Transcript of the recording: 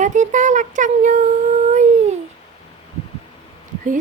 อาทิตย์น่ารักจังเลย เฮ้ย